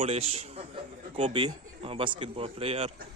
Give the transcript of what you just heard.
És Kobe, a basketball player.